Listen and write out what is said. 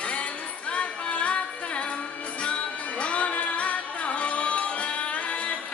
And this life I found is not the one I thought I'd.